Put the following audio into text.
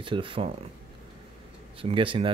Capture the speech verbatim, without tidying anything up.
To the phone. So I'm guessing that.